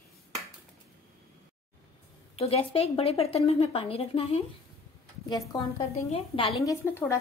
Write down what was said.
तो गैस पे एक बड़े बर्तन में हमें पानी रखना है। गैस को ऑन कर देंगे। डालेंगे इसमें थोड़ा।